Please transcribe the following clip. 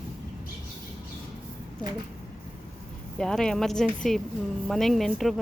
ನೋಡಿ, ಯಾರೇ ಎಮರ್ಜೆನ್ಸಿ ಮನೆಗೆ ನೆಂಟರು.